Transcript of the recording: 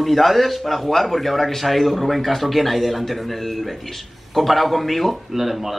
Unidades para jugar, porque ahora que se ha ido Rubén Castro, ¿quién hay delantero en el Betis? Comparado conmigo. Loren Mora.